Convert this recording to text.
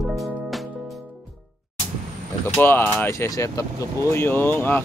Ito po, ise-set up ko po yung